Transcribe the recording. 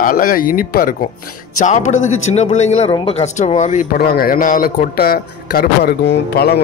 அழகாக இனிப்பாக இருக்கும். சாப்பிட்றதுக்கு சின்ன பிள்ளைங்களாம் ரொம்ப கஷ்டமாதிரி படுவாங்க. ஏன்னா அதில் கொட்டை கருப்பாக இருக்கும், பழம்.